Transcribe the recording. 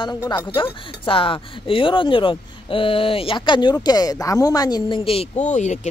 하는구나. 그죠? 자, 요런 약간 요렇게 나무만 있는 게 있고 이렇게.